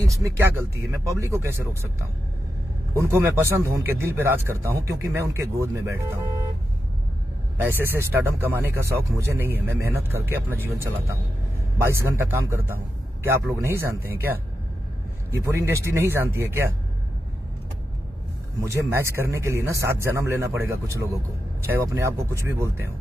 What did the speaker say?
इसमें क्या गलती है? मैं पब्लिक को कैसे रोक सकता हूँ? उनको मैं पसंद हूँ, उनके दिल पे राज करता हूँ, क्योंकि मैं उनके गोद में बैठता हूँ। पैसे से स्टारडम कमाने का शौक मुझे नहीं है। मैं मेहनत करके अपना जीवन चलाता हूँ, 22 घंटा काम करता हूँ। क्या आप लोग नहीं जानते हैं क्या? ये पूरी इंडस्ट्री नहीं जानती है क्या? मुझे मैच करने के लिए ना 7 जन्म लेना पड़ेगा कुछ लोगों को, चाहे वो अपने आप को कुछ भी बोलते हो।